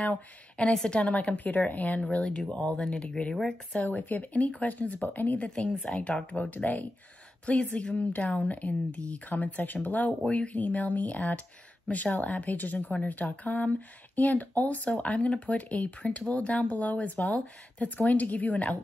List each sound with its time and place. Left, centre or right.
0.0 s speech: left
2.0 s speech: centre
3.8 s speech: left
5.5 s speech: centre
6.5 s speech: left